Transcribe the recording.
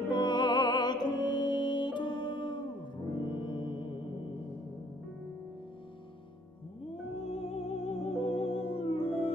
Bas.